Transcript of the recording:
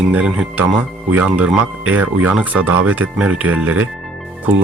Cinlerin hüttamı, uyandırmak, eğer uyanıksa davet etme ritüelleri.